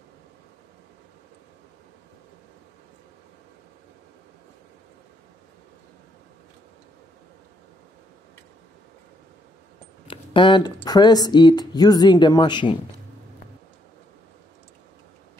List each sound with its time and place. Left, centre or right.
10.0 s speech: centre